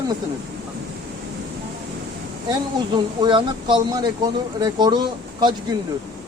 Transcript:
Mısınız? En uzun uyanık kalma rekoru kaç gündür?